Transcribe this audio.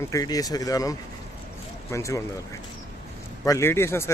Treat చేసే విధానం మంచిగా ఉండాలి. వాళ్ళు లేట్ చేసినా సరే.